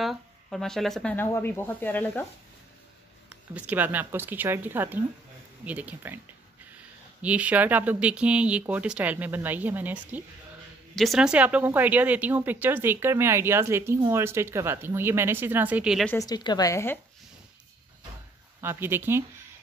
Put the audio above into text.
और माशाल्लाह से पहना हुआ भी बहुत प्यारा लगा। अब इसके बाद मैं आपको इसकी शर्ट दिखाती हूँ। ये देखें फ्रेंड, ये शर्ट आप लोग देखें, ये कोट स्टाइल में बनवाई है मैंने इसकी। जिस तरह से आप लोगों को आइडिया देती हूँ, पिक्चर्स देखकर मैं आइडियाज़ लेती हूँ और स्टिच करवाती हूँ। ये मैंने इसी तरह से टेलर से स्टिच करवाया है। आप ये देखें।